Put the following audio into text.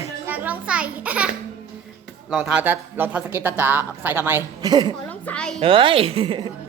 อยากลองใส่ รองเท้าสเก็ตตาจ๋าใส่ทำไม ขอลองใส่ เฮ้ย